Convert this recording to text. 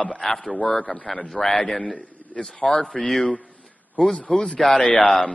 After work, I'm kind of dragging. It's hard for you. Who's got a